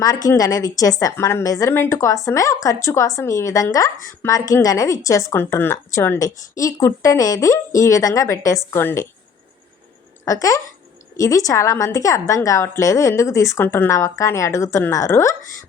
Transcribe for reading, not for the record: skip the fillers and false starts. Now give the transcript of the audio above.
Marking అనేది ఇచ్చేస్తాం. మనం మెజర్మెంట్ కోసమే, ఖర్చు కోసం ఈ విధంగా మార్కింగ్ అనేది ఇచ్చేసుకుంటున్నా. చూడండి, ఈ కుట్టు అనేది ఈ విధంగా పెట్టేసుకోండి. ఓకే, ఇది చాలామందికి అర్థం కావట్లేదు, ఎందుకు తీసుకుంటున్నావు అక్క అని అడుగుతున్నారు.